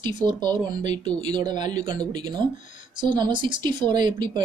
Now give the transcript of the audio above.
64 power 1/2 இதோட value கண்டுபிடிக்கணும். So நம்ம 64ஐ எப்படி